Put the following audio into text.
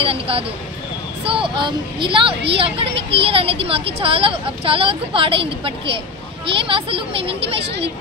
కాదు. సో ఇలా ఈ అకాడమిక్ ఇయర్ అనేది మాకు చాలా చాలా వరకు పాడైంది ఇప్పటికే. ఏం అసలు మేము ఇంటిమేషన్.